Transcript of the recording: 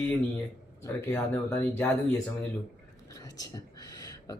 नहीं है सर के हाथ में, पता नहीं जादू ही है समझ लो। अच्छा।